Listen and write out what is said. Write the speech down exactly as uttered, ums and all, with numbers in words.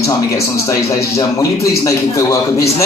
Time he gets on stage, ladies and gentlemen, will you please make him feel welcome? His name.